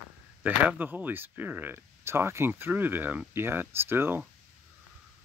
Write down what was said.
They have the Holy Spirit talking through them, yet still.